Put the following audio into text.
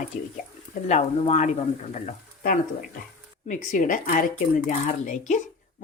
മാറ്റി വയ്ക്കാം. എല്ലാം ഒന്ന് വാടി വന്നിട്ടുണ്ടല്ലോ, തണുത്ത് വരട്ടെ. മിക്സിയുടെ അരയ്ക്കുന്ന ജാറിലേക്ക്.